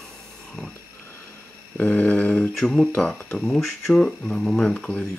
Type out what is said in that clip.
От. Чому так? Тому що на момент, коли